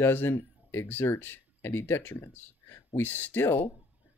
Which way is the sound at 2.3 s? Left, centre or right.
Left.